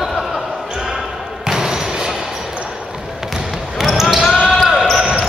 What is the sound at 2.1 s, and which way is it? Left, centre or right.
Basketball bounce, centre.